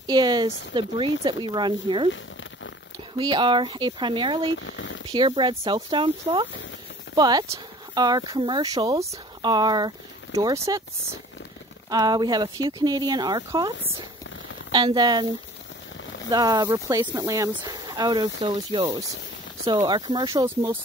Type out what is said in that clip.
Is the breeds that we run here. We are a primarily purebred Southdown flock, but our commercials are Dorsets. We have a few Canadian Arcots, and then the replacement lambs out of those ewes. So our commercials